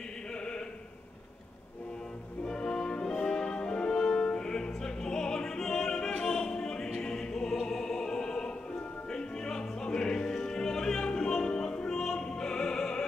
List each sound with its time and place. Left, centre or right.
2.4 s music: centre
9.1 s opera: centre